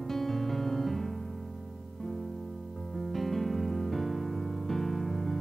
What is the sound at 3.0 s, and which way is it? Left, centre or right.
Music, centre.